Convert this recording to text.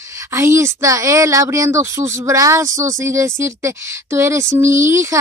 Ahí está Él abriendo sus brazos y decirte: tú eres mi hija.